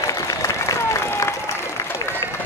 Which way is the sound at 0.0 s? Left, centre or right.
Left.